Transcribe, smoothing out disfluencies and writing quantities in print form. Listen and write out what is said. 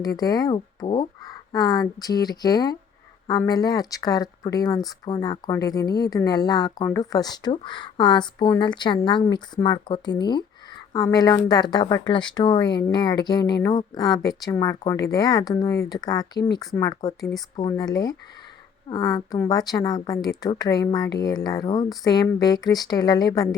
ಇದೆ ಉಪ್ಪು, ಜೀರಿಗೆ, ಆಮೇಲೆ ಅಚ್ಚ ಖಾರದ ಪುಡಿ ಒಂದು ಸ್ಪೂನ್ ಹಾಕ್ಕೊಂಡಿದ್ದೀನಿ. ಇದನ್ನೆಲ್ಲ ಹಾಕ್ಕೊಂಡು ಫಸ್ಟು ಸ್ಪೂನಲ್ಲಿ ಚೆನ್ನಾಗಿ ಮಿಕ್ಸ್ ಮಾಡ್ಕೋತೀನಿ. ಆಮೇಲೆ ಒಂದು ಅರ್ಧ ಬಟ್ಲಷ್ಟು ಎಣ್ಣೆ, ಅಡುಗೆ ಎಣ್ಣೆನೂ ಬೆಚ್ಚಗೆ ಮಾಡ್ಕೊಂಡಿದ್ದೆ. ಅದನ್ನು ಇದಕ್ಕೆ ಹಾಕಿ ಮಿಕ್ಸ್ ಮಾಡ್ಕೋತೀನಿ ಸ್ಪೂನಲ್ಲೇ. ತುಂಬ ಚೆನ್ನಾಗಿ ಬಂದಿತ್ತು, ಟ್ರೈ ಮಾಡಿ ಎಲ್ಲರೂ. ಸೇಮ್ ಬೇಕ್ರಿ ಸ್ಟೈಲಲ್ಲೇ ಬಂದಿತ್ತು.